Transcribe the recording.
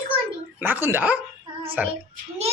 నాకుందా? సరే.